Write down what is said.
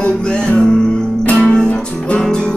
Old man to undo.